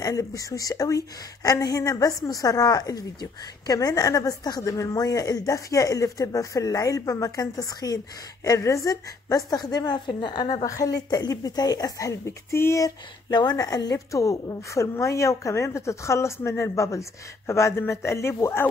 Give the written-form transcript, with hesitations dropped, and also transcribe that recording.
نقلب بشويش قوي. أنا هنا بس مسرعة الفيديو. كمان أنا بستخدم المية الدافيه اللي بتبقى في العلبة مكان تسخين ال resin، بستخدمها في ان أنا بخلي التقليب بتاعي أسهل بكتير لو أنا قلبته في المية، وكمان بتتخلص من ال bubbles. فبعد ما تقلبه.